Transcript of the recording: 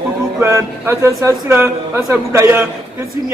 Kebutuhan, bahasa sastra, bahasa budaya, kesenian.